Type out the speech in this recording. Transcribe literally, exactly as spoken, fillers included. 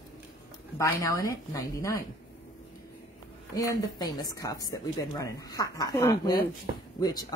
Buy now in it, ninety-nine. And the famous cuffs that we've been running hot, hot, hot mm-hmm. with, which